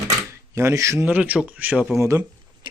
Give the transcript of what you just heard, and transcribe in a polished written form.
Yani şunları çok şey yapamadım.